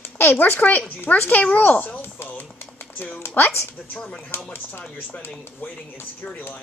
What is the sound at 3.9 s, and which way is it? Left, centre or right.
Speech, left.